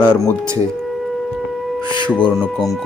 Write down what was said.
মধ্যে সুবর্ণ কঙ্ক।